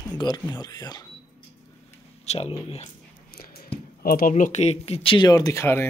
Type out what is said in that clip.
गर्मी हो रही है यार, चालू हो गया। अब आप लोग की एक चीज़ और दिखा रहे हैं।